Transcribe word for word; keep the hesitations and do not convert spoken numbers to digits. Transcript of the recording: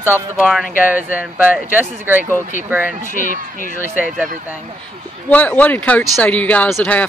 Off the bar and it goes in. But Jess is a great goalkeeper, and she usually saves everything. What, what did Coach say to you guys at half?